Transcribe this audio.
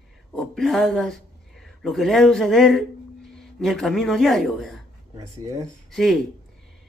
O plagas, lo que le ha de suceder en el camino diario, ¿verdad? Así es. Sí.